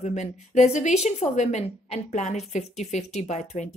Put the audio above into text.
Women, reservation for women, and Planet 50-50 by 20.